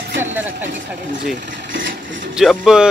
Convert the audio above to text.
अल्लाह रखा जी खड़े। जी, जब।